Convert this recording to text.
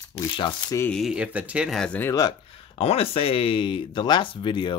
We shall see if the tin has any luck. I want to say the last video